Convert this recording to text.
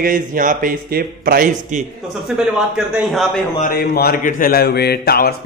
Guys यहाँ पे इसके प्राइस की। तो सबसे पहले बात करते हैं यहाँ पे हमारे मार्केट से लाए हुए टावर।